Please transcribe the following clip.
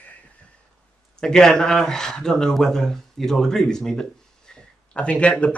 Again, I don't know whether you'd all agree with me, but I think the